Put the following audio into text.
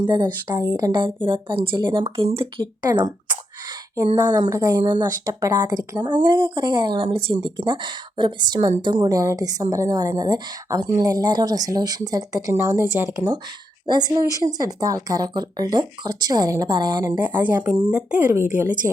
എന്താ നഷ്ടമായി, 2025-ൽ നമുക്ക് എന്ത് കിട്ടണം, എന്താ നമ്മുടെ കയ്യിൽ നിന്ന് നഷ്ടപ്പെടാതിരിക്കണം, അങ്ങനെയൊക്കെ കുറേ കാര്യങ്ങൾ നമ്മൾ ചിന്തിക്കുന്ന ഒരു ബെസ്റ്റ് മന്തും കൂടിയാണ് ഡിസംബർ എന്ന് പറയുന്നത്. അപ്പോൾ നിങ്ങളെല്ലാവരും റെസൊല്യൂഷൻസ് എടുത്തിട്ടുണ്ടാവുമെന്ന് വിചാരിക്കുന്നു. റെസൊല്യൂഷൻസ് എടുത്ത ആൾക്കാരെ കൊണ്ട് കുറച്ച് കാര്യങ്ങൾ പറയാനുണ്ട്. അത് ഞാൻ പിന്നത്തെ ഒരു വീഡിയോയിൽ ചെയ്യാം.